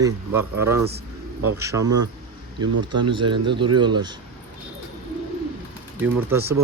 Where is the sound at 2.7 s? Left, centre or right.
Right.